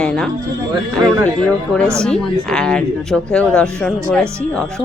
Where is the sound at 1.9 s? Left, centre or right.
Centre.